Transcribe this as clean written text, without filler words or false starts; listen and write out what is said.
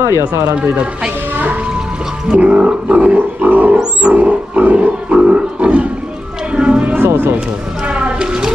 周りは触らんといた。はい。そうそうそう。